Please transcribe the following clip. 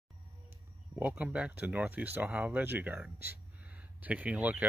Welcome back to Northeast Ohio Veggie Gardens. Taking a look